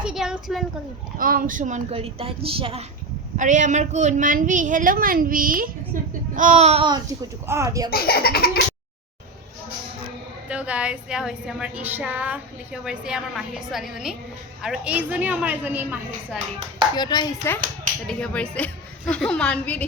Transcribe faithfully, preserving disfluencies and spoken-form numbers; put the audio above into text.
অংশুমান কলিতা। অঁ, অংশুমান কলিতা, আচ্ছা। আৰু এই আমাৰ কোন? মানৱী। হেল্ল' মানৱী। অঁ অঁ চিকু চিকু, অঁ দিয়া। তো গাইজ, এয়া হৈছে আমাৰ ঈশা, দেখিব পাৰিছে, এয়া আমাৰ মাহীৰ ছোৱালীজনী আৰু এইজনী আমাৰ এজনী মাহীৰ ছোৱালী। সিহঁতো আহিছে, তো দেখিব পাৰিছে মানৱী।